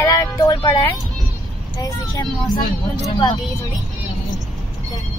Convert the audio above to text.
पहला टोल पड़ा है। गाइस देखिए मौसम में धूप आ गई है थोड़ी।